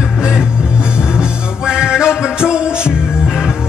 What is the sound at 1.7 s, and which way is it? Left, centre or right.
Music, right.